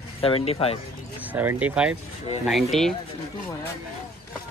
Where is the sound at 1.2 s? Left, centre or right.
Centre.